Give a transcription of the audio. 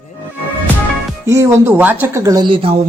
ಈ ಒಂದು ವಾಚಕಗಳಲ್ಲಿ ನಾವು.